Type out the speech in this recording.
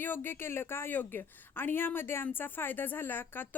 योग्य केलं का अयोग्य आणि यामध्ये आमचा फायदा झाला का?